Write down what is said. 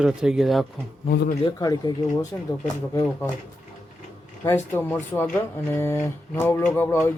થઈ ગયો આખો. હું તમને દેખાડી કંઈક એવું હશે ને તો કચરો કેવો ખાવો. ગાઈસ, તો મળશું આગળ અને નવો બ્લોગ આપણો આવી.